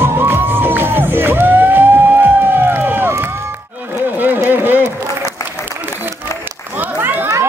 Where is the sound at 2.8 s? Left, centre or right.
Right.